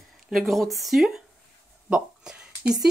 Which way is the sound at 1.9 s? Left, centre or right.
Centre.